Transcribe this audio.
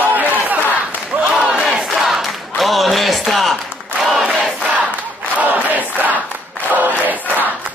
Onestà! Onestà! Onestà! Onestà!